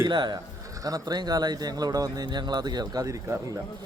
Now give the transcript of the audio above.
കാരണം അത്രയും കാലമായിട്ട് ഞങ്ങളിവിടെ വന്നു കഴിഞ്ഞാൽ ഞങ്ങളത് കേൾക്കാതിരിക്കാറില്ല.